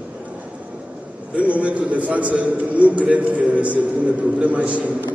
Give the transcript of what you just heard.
În momentul de față nu cred că se pune problema și